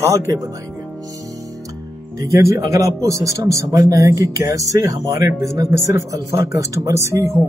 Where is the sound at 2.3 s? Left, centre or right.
Right.